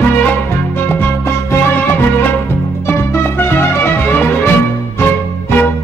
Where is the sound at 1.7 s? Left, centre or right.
Left.